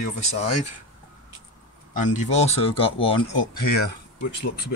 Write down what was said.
The other side, and you've also got one up here which looks a bit